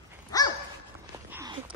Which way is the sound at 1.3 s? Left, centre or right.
Centre.